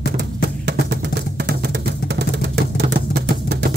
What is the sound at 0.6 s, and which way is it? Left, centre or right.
Music, right.